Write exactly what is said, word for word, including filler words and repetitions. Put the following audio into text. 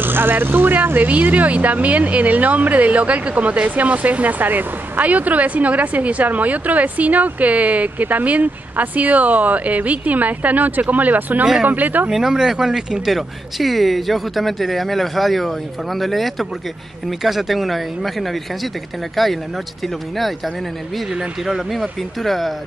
Aberturas de vidrio y también en el nombre del local que, como te decíamos, es Nazaret. Hay otro vecino, gracias Guillermo, hay otro vecino que, que también ha sido eh, víctima esta noche. ¿Cómo le va? ¿Su nombre Bien, completo? Mi nombre es Juan Luis Quintero. Sí, yo justamente le llamé a la radio informándole de esto porque en mi casa tengo una imagen de una virgencita que está en la calle, en la noche está iluminada y también en el vidrio le han tirado la misma pintura.